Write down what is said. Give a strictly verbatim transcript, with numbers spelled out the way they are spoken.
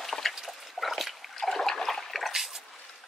(no speech)